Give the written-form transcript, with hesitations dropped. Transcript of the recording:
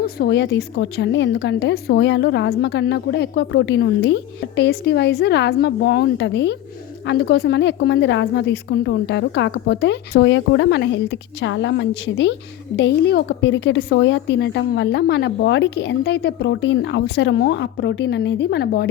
Soya తీసుకోవచ్చండి. ఎందుకంటే సోయాలో రాజ్మా కన్నా కూడా ఎక్కువ ప్రోటీన్ ఉంది. టేస్టీ వైజ్ రాజ్మా బాగుంటుంది, అందుకోసమని ఎక్కువ మంది రాజ్మా తీసుకుంటూ ఉంటారు. కాకపోతే సోయా కూడా మన హెల్త్కి చాలా మంచిది. డైలీ ఒక పిరికెడు సోయా తినటం వల్ల మన బాడీకి ఎంతైతే ప్రోటీన్ అవసరమో ఆ ప్రోటీన్ అనేది మన బాడీ.